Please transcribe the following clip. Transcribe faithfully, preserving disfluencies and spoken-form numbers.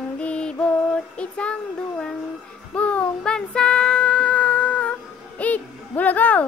Libot, isang duwang buong bansa. Eat Bulaga!